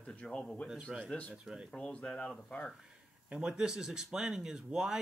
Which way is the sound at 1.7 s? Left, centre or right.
Centre.